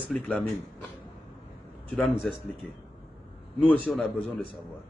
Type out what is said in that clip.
Explique, Lamine. Tu dois nous expliquer. Nous aussi, on a besoin de savoir.